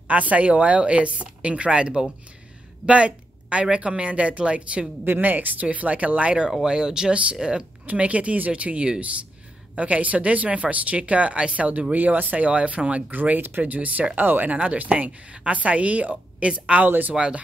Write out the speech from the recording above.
Acai oil is incredible, but I recommend it like to be mixed with like a lighter oil just to make it easier to use. Okay, so this Rainforest Chica, I sell the real acai oil from a great producer. Oh, and another thing, acai is always wild.